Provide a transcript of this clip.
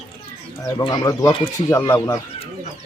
এবং আমরা দোয়া করছি যে আল্লাহ ওনার।